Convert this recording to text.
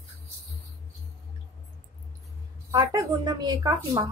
आटा गूंदना में ये काफ़ी।